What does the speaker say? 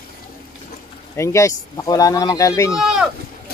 Ayun guys, nakawala na naman Kelvin.